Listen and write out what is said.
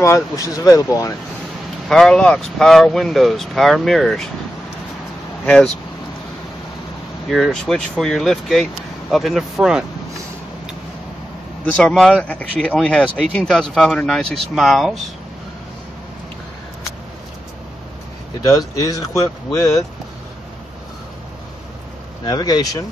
Which is available on it. Power locks, power windows, power mirrors. Has your switch for your lift gate up in the front. This Armada actually only has 18,596 miles. It is equipped with navigation.